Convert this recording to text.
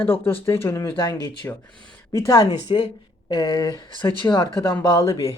Doctor Strange önümüzden geçiyor. Bir tanesi saçı arkadan bağlı bir.